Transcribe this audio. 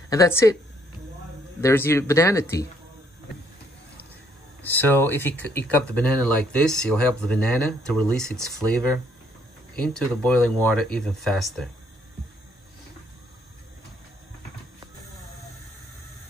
And that's it. There's your banana tea. So if you cut the banana like this, you'll help the banana to release its flavor into the boiling water even faster.